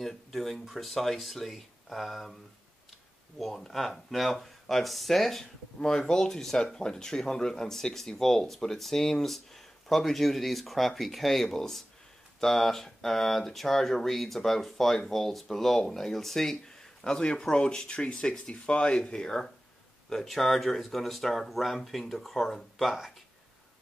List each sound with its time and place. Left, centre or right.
0.0 s speech: centre
3.3 s speech: centre
5.8 s speech: left
17.0 s speech: left
20.1 s speech: centre